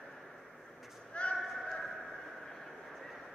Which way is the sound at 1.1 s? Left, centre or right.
Left.